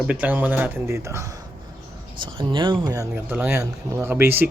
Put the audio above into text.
Kabit lang muna natin dito. Sa kanyang, yan, ganito lang yan, mga ka-basic.